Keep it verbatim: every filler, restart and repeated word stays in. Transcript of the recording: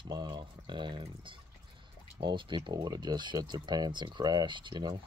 Smile. And most people would have just shit their pants and crashed, you know.